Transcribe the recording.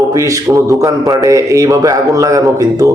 Office, কোনো দোকানপাটে এইভাবে আগুন লাগানো কিন্তু।